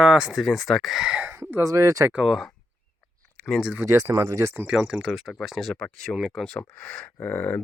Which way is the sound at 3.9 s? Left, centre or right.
Right.